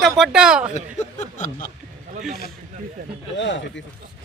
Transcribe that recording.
పొట్ట.